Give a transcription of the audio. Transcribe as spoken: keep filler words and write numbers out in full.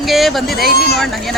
ಹಂಗೆ ಬಂದಿದೆ. ಇಲ್ಲಿ ನೋಡೋಣ.